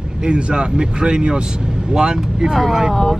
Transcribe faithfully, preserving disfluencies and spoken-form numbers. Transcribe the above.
In the Mykerinos one, if you like.